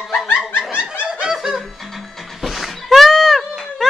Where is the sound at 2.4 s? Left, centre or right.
Centre.